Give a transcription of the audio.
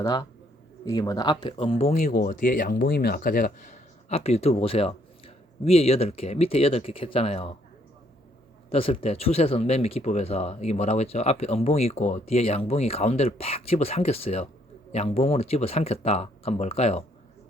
뭐다? 이게 뭐다? 앞에 음봉이고 뒤에 양봉이면 아까 제가 앞에 유튜브 보세요. 위에 8개, 밑에 8개 캤잖아요. 떴을 때 추세선 매매 기법에서 이게 뭐라고 했죠? 앞에 음봉이 있고 뒤에 양봉이 가운데를 팍 집어 삼켰어요. 양봉으로 집어 삼켰다. 그럼 뭘까요?